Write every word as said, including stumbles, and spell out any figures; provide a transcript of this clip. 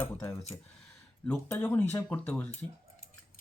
কোথায় হয়েছে। লোকটা যখন হিসাব করতে বসেছি।